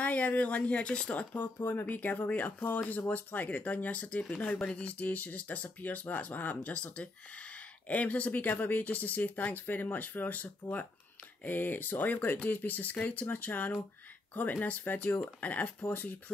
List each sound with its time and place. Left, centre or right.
0.0 s speech: left
1.3 s speech: left